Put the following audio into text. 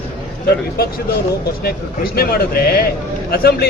Sir, ವಿಪಕ್ಷದವರು ಪ್ರಶ್ನೆ ಮಾಡಿದ್ರೆ assembly.